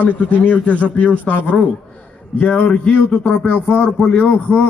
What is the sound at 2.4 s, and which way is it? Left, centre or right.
A man's voice, centre.